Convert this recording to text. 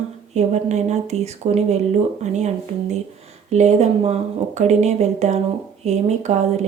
ఎవరినైనా తీసుకొని వెళ్ళు అని అంటుంది. లేదమ్మా, ఒక్కడినే వెళ్తాను, ఏమీ కాదులే.